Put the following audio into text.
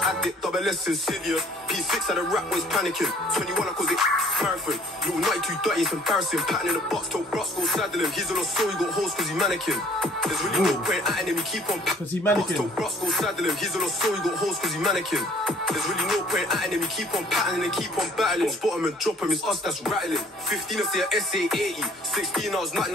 Addict, double S insidious. P6 at the rap was panicking. 21 I cause it marathon. Little 90 too dirty, it's embarrassing. Pattern in the box, told Brox go saddle him. He's a lost soul, he got hoes cause he mannequin. There's really no point at him, he keep on Cause he mannequin. Told Brox go saddle him. He's a lost soul, he got hoes cause he mannequin. There's really no point at him, he keep on patterning and keep on battling. Spot him and drop him, it's us that's rattling. 15 I see a SA 80, 16 I was nothing.